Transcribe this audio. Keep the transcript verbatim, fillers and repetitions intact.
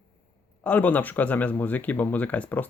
Albo na przykład zamiast muzyki, bo muzyka jest prosta.